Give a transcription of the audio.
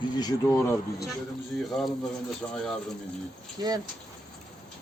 Bir kişi doğrar bir kişi. Elimizi yıkayalım da ben de sana yardım edeyim. Gel.